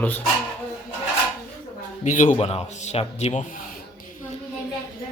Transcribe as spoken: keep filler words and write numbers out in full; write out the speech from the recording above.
બીજું શું બનાવો શાકજીમાં?